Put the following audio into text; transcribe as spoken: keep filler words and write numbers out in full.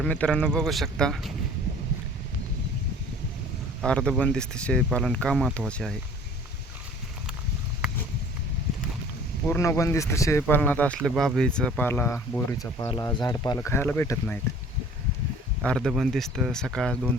मित्रांनो, बघू शकता, अर्धबंदिस्त शेळीपालन का महत्त्वाचे आहे. पूर्ण बंदिस्त शेळीपालनात असले बाभळीचा पाला, बोरीचा पाला, झाडपाला खायला भेटत नाहीत. अर्धबंदिस्त सकाळ दोन.